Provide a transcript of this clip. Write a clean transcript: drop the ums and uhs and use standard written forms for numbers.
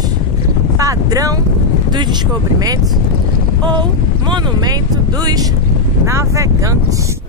Padrão dos Descobrimentos ou Monumento dos Navegantes.